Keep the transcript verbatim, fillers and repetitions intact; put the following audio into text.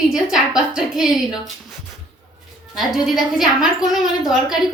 নিজেও চার পাঁচটা খেয়ে নিল। আর যদি দেখে যে আমার কোনো মানে দরকারি।